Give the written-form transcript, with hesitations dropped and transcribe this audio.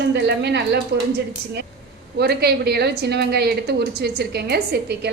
எல்லாமே நல்லா பொரிஞ்சிடுச்சுங்க. ஒரு கைப்பிடி அளவு சின்ன வெங்காயம் எடுத்து உரிச்சு வச்சுருக்கேங்க, சேர்த்திக்கலாம்.